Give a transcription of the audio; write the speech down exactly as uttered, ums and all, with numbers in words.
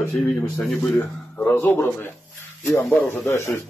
По всей видимости, они были разобраны, и амбар уже дальше использовался.